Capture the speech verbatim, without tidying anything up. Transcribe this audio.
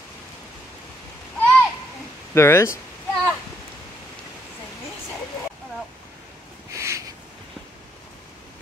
Hey! There is? Yeah! Save me, save me. Oh no.